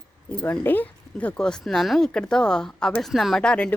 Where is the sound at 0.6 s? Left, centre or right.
Left.